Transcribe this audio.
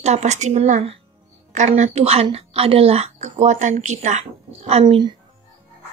Kita pasti menang, karena Tuhan adalah kekuatan kita. Amin.